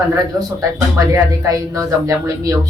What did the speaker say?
15 दिवस होत आहेत, पण मध्ये आधी काही न जमल्यामुळे मी येऊ.